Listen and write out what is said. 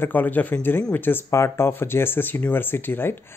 College of Engineering, which is part of JSS University, right?